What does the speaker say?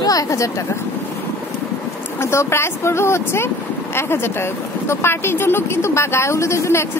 1000 টাকা। তো প্রাইস পড়বে হচ্ছে 1000 টাকা করে। তো পার্টির জন্য কিন্তু বা গায়ে হলুদের জন্য।